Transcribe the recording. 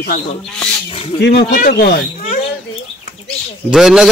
কি মা কত কয়?